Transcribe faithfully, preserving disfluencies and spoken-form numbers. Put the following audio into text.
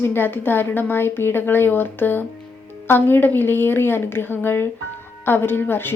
അതിദാരുണമായ പീഡകളെ ഓർത്ത് അങ്ങയുടെ വിലയേറിയ അനുഗ്രഹങ്ങൾ അവരിൽ വർഷിച്ചു.